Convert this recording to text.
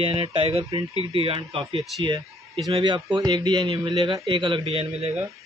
Design है, tiger print की design काफ़ी अच्छी है। इसमें भी आपको एक डिजाइन ये मिलेगा, एक अलग डिजाइन मिलेगा।